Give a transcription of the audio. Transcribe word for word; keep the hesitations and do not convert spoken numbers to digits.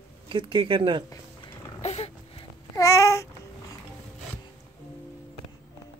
Cute kay kanak.